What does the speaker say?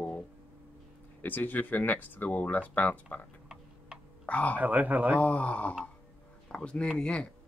Wall. It's easier if you're next to the wall, less bounce back. Oh, Hello, hello. Oh, that was nearly it.